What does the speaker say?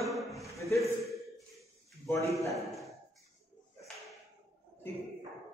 With its body plan. ठीक।